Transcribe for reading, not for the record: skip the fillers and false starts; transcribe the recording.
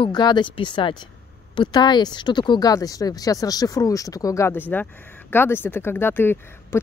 Гадость писать, пытаясь, что такое гадость, что я сейчас расшифрую, что такое гадость, да? Гадость — это когда ты